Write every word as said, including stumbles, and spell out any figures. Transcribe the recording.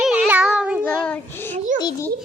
Long.